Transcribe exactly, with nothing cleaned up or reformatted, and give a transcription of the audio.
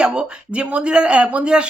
যাবো যে মন্দিরা মন্দিরার।